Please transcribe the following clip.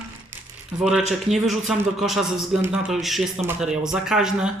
Woreczek nie wyrzucam do kosza ze względu na to, iż jest to materiał zakaźny.